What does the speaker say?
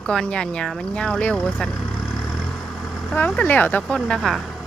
ก่อน ย้านหญ้ามันยาวเร็วว่าซั่น แต่ว่ามันก็แล้วแต่คนนะคะ